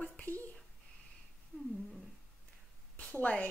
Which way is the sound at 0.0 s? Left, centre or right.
Left.